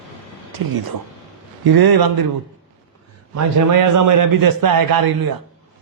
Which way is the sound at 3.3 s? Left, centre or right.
Right.